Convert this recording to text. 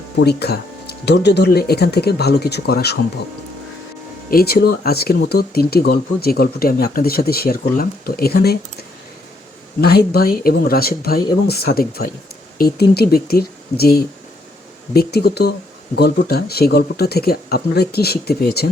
পরীক্ষা, ধৈর্য ধরলে এখান থেকে ভালো কিছু করা সম্ভব। এই ছিল আজকের মতো তিনটি গল্প, যে গল্পটি আমি আপনাদের সাথে শেয়ার করলাম। তো এখানে নাহিদ ভাই এবং রাশেদ ভাই এবং সাদেক ভাই, এই তিনটি ব্যক্তির যে ব্যক্তিগত গল্পটা, সেই গল্পটা থেকে আপনারা কি শিখতে পেরেছেন?